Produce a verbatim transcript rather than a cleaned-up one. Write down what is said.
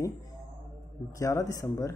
ग्यारह दिसंबर।